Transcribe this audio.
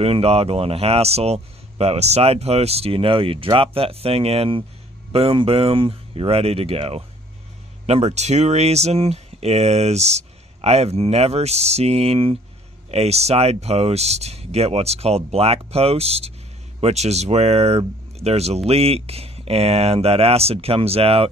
Boondoggle and a hassle, but with Sidepost, you know you drop that thing in, boom, boom, you're ready to go. Number two reason is I have never seen a side post get what's called black post, which is where there's a leak and that acid comes out.